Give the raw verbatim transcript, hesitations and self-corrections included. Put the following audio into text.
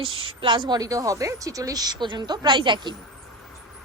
Plus বডিতেও হবে, ছিচল্লিশ পর্যন্ত, প্রাইস একই।